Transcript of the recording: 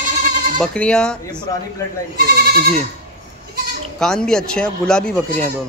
बकरियां ये पुरानी ब्लड लाइन की है। जी, कान भी अच्छे हैं, गुलाबी बकरियां दोनों।